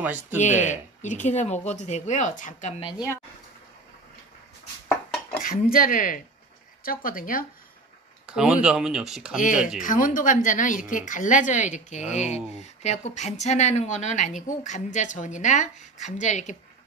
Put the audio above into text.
맛있던데. 예, 이렇게 해서 먹어도 되고요. 잠깐만요. 감자를 쪘거든요. 강원도 하면 역시 감자지. 예, 강원도 감자는 이렇게 갈라져요, 이렇게. 아유. 그래갖고 반찬하는 거는 아니고 감자전이나 감자 이렇게.